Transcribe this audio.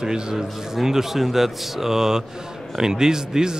It's an industry that's, I mean, these